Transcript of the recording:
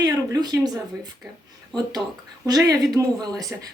Я роблю хімзавивки. Отак. Уже я відмовилася.